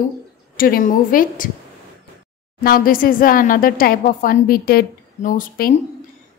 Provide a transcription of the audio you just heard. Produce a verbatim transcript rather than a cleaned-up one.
To remove it. Now this is another type of unbeaded nose pin.